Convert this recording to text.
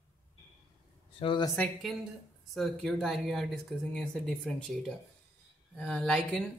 So the second circuit that we are discussing is a differentiator. Like in